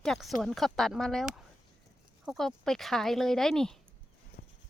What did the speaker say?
จากสวนเขาตัดมาแล้ว เขาก็ไปขายเลยได้นี่